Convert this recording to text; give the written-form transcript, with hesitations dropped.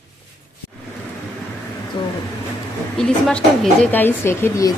তো ইলিশ মাছটা ভেজে গাইস রেখে দিয়েছি।